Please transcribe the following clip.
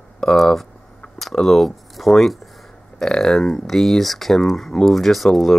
A little point, and these can move just a little.